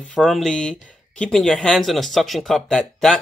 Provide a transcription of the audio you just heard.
Firmly keeping your hands on a suction cup that